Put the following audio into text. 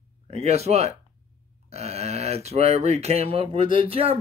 And guess what? That's why we came up with the